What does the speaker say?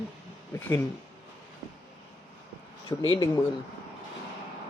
ไม่ขึ้น ชุดนี้10,000